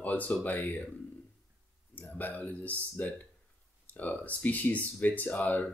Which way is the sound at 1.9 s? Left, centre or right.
Left.